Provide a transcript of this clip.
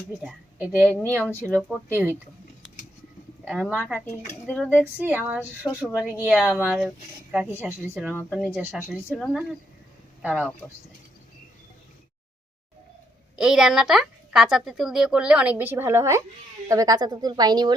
পিঠা এটা নিয়ম ছিল, করতেই হইতো। আর মা কাকিদেরও দেখছি, আমার শ্বশুর বাড়ি গিয়ে আমার কাকি শাশুড়ি ছিল, আমার তো নিজের শাশুড়ি ছিল না, তারাও করছে। এই রান্নাটা কাঁচা তেঁতুল দিয়ে করলে অনেক বেশি ভালো হয়, তবে কাঁচা তেঁতুল পাইনি বলে।